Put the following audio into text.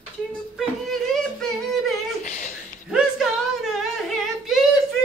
You pretty baby, who's gonna help you through?